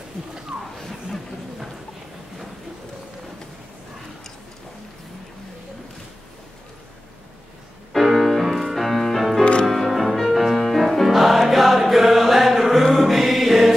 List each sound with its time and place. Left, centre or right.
0.7 s a sound: centre
7.9 s music: centre
9.4 s music: left
9.7 s music: centre